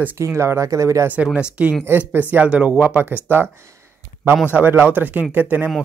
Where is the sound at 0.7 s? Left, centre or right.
Right.